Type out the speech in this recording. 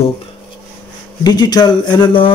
Digital analog.